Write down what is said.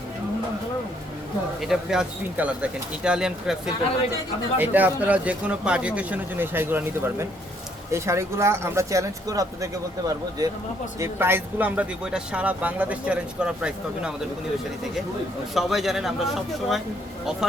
এটা পেঁয়াজ pink colour দেখেন, ইটালিয়ান ক্র্যাপ সিল্কের মধ্যে। এটা আপনারা যে কোনো পার্টি ওকেশনের জন্য এই শাড়িগুলো নিতে পারবেন। এই শাড়িগুলো আমরা চ্যালেঞ্জ করে আপনাদেরকে বলতে পারবো যে যে প্রাইসগুলো আমরা দিব, এটা সারা বাংলাদেশ চ্যালেঞ্জ করা প্রাইস পাবেন আমাদের পূর্ণিমা শাড়ি থেকে। এবং সবাই জানেন আমরা সবসময় অফার।